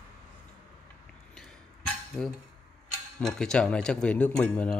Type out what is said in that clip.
Ừ. Một cái chảo này chắc về nước mình mà nó.